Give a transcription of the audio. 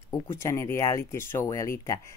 Ukućani reality show Elita.